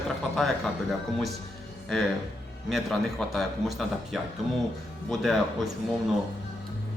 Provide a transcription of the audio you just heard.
Хватає кабеля, комусь метра не хватає, комусь треба 5. Тому буде ось умовно.